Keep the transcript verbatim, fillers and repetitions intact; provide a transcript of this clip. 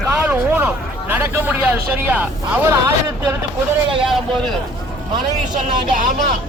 கால் ஊனம், நடக்க முடியாது சரியா. அவர் ஆயுதத்தை எடுத்து குதிரையில ஏறும் போது மனைவி சொன்னாங்க, ஆமா.